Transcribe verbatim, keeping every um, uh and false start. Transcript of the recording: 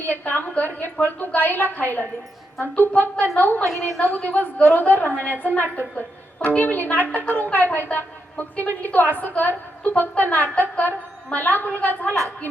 एक काम कर, हे फळ तू गाईला खायला दे आणि तू फक्त नऊ महिने नऊ दिवस गरोदर राहण्याचं नाटक कर. मग ती म्हणली, नाटक करून काय फायदा? मग ती म्हटली, तू असं कर, तू फक्त नाटक कर, मला मुलगा झाला की.